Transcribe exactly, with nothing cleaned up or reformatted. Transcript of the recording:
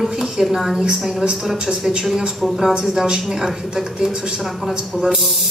Jednoduchých jednáních jsme investora přesvědčili o spolupráci s dalšími architekty, což se nakonec povedlo.